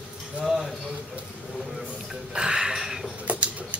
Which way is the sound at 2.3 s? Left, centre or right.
Centre.